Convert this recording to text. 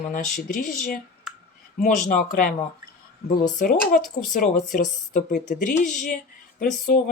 Наші дріжджі. Можна окремо було сироватку, в сироватці розтопити дріжджі пресовані.